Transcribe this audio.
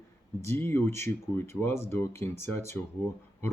Дії очікують вас до кінця цього.